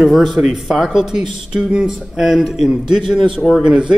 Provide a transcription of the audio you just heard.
University faculty, students, and Indigenous organizations.